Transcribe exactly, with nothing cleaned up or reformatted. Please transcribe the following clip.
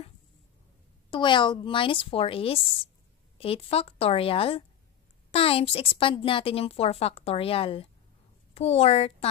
twelve minus four is eight factorial times, expand natin yung four factorial. four.